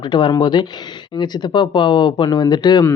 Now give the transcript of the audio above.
சாப்பிட்டுட்டு வரும்போது எங்கள் சித்தப்பா பொண்ணு வந்துட்டு.